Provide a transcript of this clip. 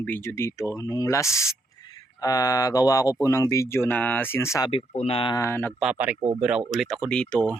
Video dito. Nung last gawa ko po ng video na sinasabi ko po na nagpapa-recover ulit ako dito.